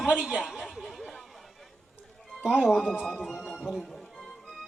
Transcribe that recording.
ફરી ગયા. કાંઈ વાંધો નહીં, સાધુ બાપા, ફરી ગયો.